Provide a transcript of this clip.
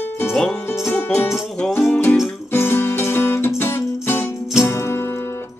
On you.